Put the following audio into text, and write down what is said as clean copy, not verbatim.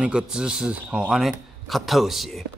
一个姿势吼，按呢较特写。